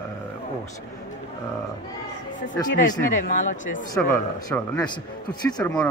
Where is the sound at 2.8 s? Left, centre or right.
Left.